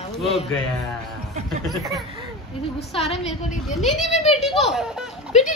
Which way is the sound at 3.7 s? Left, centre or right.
Centre.